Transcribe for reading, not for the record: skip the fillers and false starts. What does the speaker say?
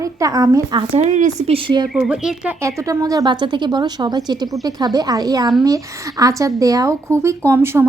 একটা আমের আচারের রেসিপি শেয়ার করব। এটা এতটা মজার, বাচ্চা থেকে বড় সবাই চেটেপুটে খাবে। আর এই আমের আচার দেওয়াও খুবই কম সময়।